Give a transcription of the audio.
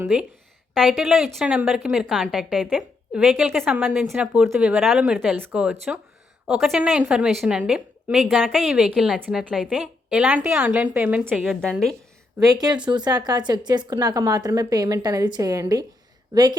ఉంది. టైటిల్లో ఇచ్చిన నెంబర్కి మీరు కాంటాక్ట్ అయితే వెహికల్కి సంబంధించిన పూర్తి వివరాలు మీరు తెలుసుకోవచ్చు. ఒక చిన్న ఇన్ఫర్మేషన్ అండి, మీకు గనక ఈ వెహికల్ నచ్చినట్లయితే ఎలాంటి ఆన్లైన్ పేమెంట్ చేయొద్దండి. వెహికల్ చూశాక, చెక్ చేసుకున్నాక మాత్రమే పేమెంట్ అనేది చేయండి. వెహికల్.